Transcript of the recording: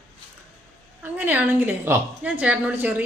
അങ്ങനെയാണെങ്കിലേ ഞാൻ ചേട്ടനോട് ചെറിയ.